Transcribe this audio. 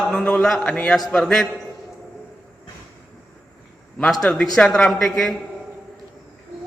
नोंदवला आणि या स्पर्धेत मास्टर दीक्षांत रामटेके.